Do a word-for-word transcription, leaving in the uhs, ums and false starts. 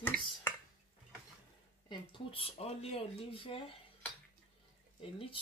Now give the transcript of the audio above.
This and put olive olive a little.